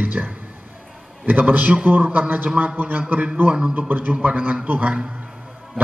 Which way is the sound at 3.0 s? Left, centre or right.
Right.